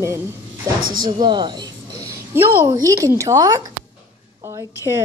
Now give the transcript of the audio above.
That is alive. Yo, he can talk? I can.